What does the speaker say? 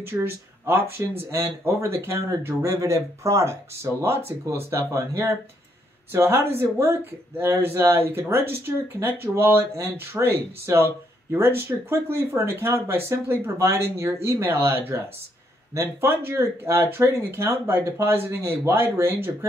Futures, options, and over-the-counter derivative products. So lots of cool stuff on here. So how does it work? There's you can register, connect your wallet, and trade. So you register quickly for an account by simply providing your email address. Then fund your trading account by depositing a wide range of